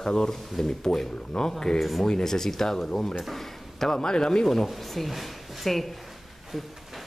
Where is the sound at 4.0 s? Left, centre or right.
Left.